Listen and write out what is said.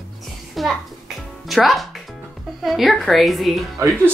Truck. Truck? You're crazy. Are you just